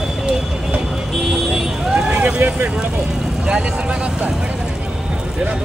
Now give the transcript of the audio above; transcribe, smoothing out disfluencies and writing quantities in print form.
कितने के भैया प्लेट वड़ा पाव? 40 रुपए का।